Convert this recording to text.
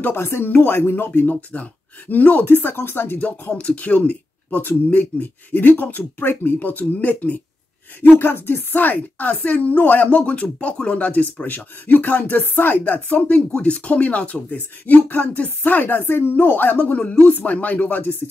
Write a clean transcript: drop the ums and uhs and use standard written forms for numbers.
Up and say, no, I will not be knocked down. No, this circumstance did not come to kill me, but to make me. It didn't come to break me, but to make me. You can decide and say, no, I am not going to buckle under this pressure. You can decide that something good is coming out of this. You can decide and say, no, I am not going to lose my mind over this situation.